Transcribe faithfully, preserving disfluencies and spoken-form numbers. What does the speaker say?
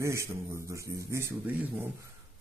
Вещь, там, потому что весь иудаизм, он